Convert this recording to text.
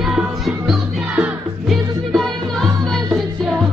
Jezus mi daje nowe życie.